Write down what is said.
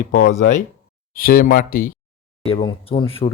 পাওয়া যায়, সে মাটি এবং চুনসুর।